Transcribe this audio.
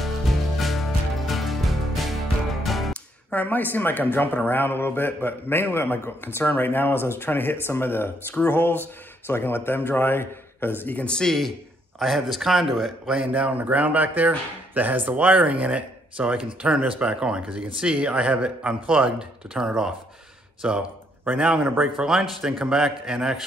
All right, it might seem like I'm jumping around a little bit, but mainly what my concern right now is I was trying to hit some of the screw holes so I can let them dry, because you can see I have this conduit laying down on the ground back there that has the wiring in it, so I can turn this back on, because you can see I have it unplugged to turn it off. So right now I'm gonna break for lunch, then come back and actually